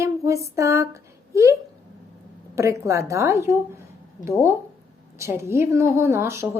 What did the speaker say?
Ось так, і прикладаю до чарівного нашого.